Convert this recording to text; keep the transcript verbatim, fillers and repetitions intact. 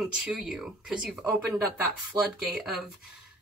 To you, because you've opened up that floodgate of